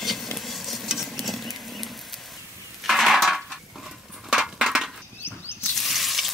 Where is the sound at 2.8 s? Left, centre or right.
Centre.